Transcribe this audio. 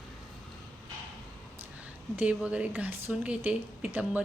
देव वगैरे घासून घेते, पितांबर.